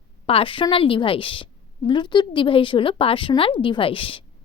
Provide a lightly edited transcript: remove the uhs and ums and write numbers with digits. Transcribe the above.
Personal device. Bluetooth device হলো personal device.